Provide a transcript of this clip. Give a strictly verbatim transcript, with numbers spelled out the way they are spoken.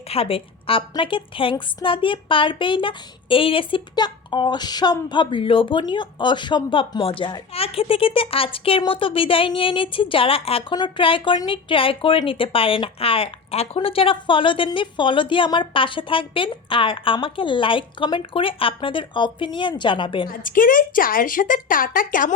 খাবে, আপনাকে thanks না দিয়ে পারবেই না। এই রেসিপিটা অসম্ভব লোভনীয়, অসম্ভব মজার। চা খেতে খেতে আজকের মতো বিদায় নিয়ে নিচ্ছি। যারা এখনও ট্রাই করেনি, ট্রাই করে নিতে পারেন। আর এখনও যারা ফলো দেননি, ফলো দিয়ে আমার পাশে থাকবেন আর আমাকে লাইক কমেন্ট করে আপনাদের অপিনিয়ন জানাবেন। আজকের এই চায়ের সাথে টাটা কেমন।